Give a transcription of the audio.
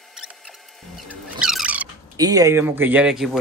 Y ahí vemos que ya el equipo